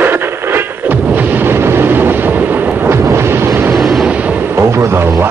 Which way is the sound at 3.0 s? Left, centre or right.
Right.